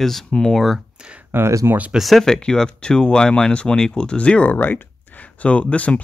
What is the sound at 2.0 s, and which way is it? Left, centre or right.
Speech, centre.